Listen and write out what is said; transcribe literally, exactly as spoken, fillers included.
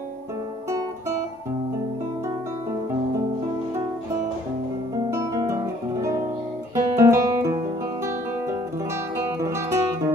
(no speech)